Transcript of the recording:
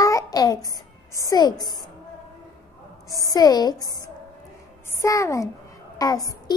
I X 6 6 7 S.